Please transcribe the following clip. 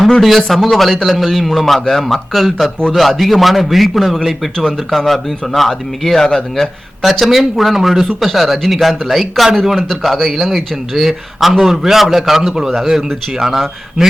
நம்மளுடைய சமூக வலைத்தளங்களின் மூலமாக மக்கள் தற்போது அதிகமான விழிப்புணர்வுகளை பெற்று வந்திருக்காங்க அப்படின்னு சொன்னா அது மிகையாகாதுங்க. தற்சமயம் கூட நம்மளுடைய சூப்பர் ஸ்டார் ரஜினிகாந்த் லைக்கா நிறுவனத்திற்காக இலங்கை சென்று அங்க ஒரு விழாவில் கலந்து கொள்வதாக இருந்துச்சு. ஆனா